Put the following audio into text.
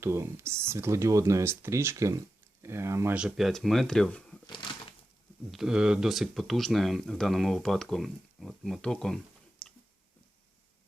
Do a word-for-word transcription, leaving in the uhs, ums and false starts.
Світлодіодної стрічки майже п'ять метрів, досить потужної в даному випадку, от Мотоко.